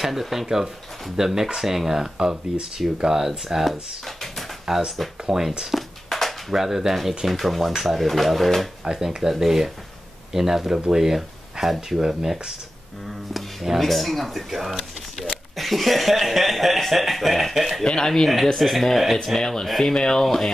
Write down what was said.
Tend to think of the mixing of these two gods as the point, rather than it came from one side or the other. I think that they inevitably had to have mixed. The mixing of the gods is, yeah. Yeah. And I mean, this is male, it's male and female,